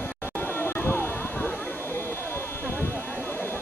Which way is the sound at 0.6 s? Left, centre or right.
Left.